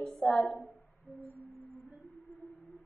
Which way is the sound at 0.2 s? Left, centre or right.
Centre.